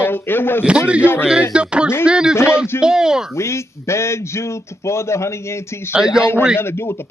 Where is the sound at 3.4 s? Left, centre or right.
Left.